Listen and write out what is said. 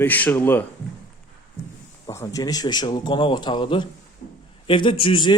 Və işıqlı. Baxın, geniş və işıqlı qonaq otağıdır. Evdə cüzi.